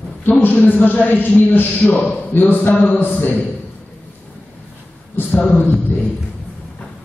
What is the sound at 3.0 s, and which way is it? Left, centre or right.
Speech, left.